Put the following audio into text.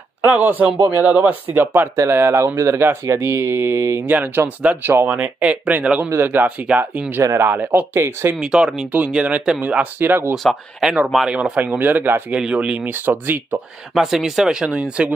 Una cosa che un po' mi ha dato fastidio, a parte la computer grafica di Indiana Jones da giovane, è prendere la computer grafica in generale. Ok, se mi torni tu indietro nel tempo a Siracusa, è normale che me lo fai in computer grafica e io lì mi sto zitto. Ma se mi stai facendo un inseguimento